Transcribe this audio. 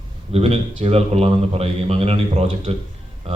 വിപിന് ചെയ്താൽ കൊള്ളാമെന്ന് പറയുകയും അങ്ങനെയാണ് ഈ പ്രോജക്റ്റ്.